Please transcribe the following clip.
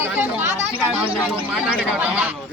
మాట్లాడే.